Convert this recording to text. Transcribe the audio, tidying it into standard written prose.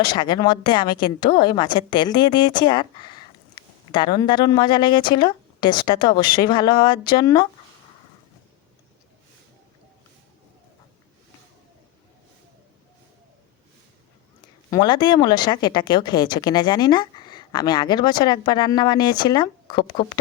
শাকের মধ্যে আমি কিন্তু ওই মাছের তেল দিয়ে দিয়েছি, আর দারুণ দারুণ মজা লেগেছিলো। টেস্টটা তো অবশ্যই ভালো হওয়ার জন্য। মূলা দিয়ে মূলো শাক এটা কেউ খেয়েছো কিনা জানি না, আমি আগের বছর একবার রান্না বানিয়েছিলাম, খুব খুব।